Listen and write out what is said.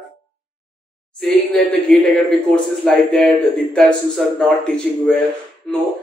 Saying that the GATE Academy course is like that, Diptanshu sir not teaching well. No.